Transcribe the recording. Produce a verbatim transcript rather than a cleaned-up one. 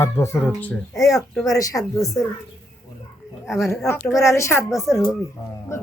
সাত বছর হচ্ছে। এই অক্টোবরে সাত বছর, আবার অক্টোবর আলে সাত বছর হবে।